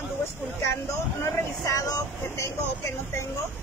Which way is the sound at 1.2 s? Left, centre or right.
Left.